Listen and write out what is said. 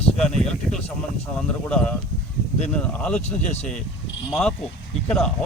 కానీ ఎలక్ట్రికల్ సంబంధించిన వాళ్ళందరూ కూడా దీన్ని ఆలోచన చేసి మాకు ఇక్కడ.